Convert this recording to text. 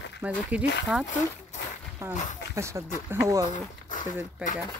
Mas aqui de fato, a fechadura, ou a coisa de pegar.